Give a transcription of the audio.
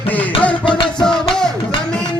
Karuppanasamy. Sami.